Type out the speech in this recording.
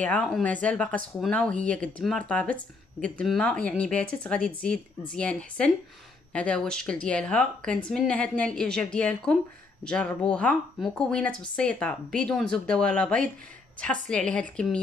ومازال باقا سخونة، وهي قد ما رطابت قد ما يعني باتت غادي تزيد تزيان حسن. هذا هو الشكل ديالها. كنتمنى هاد تنال الإعجاب ديالكم، جربوها. مكونات بسيطة بدون زبدة ولا بيض، تحصلي على هاد الكمية.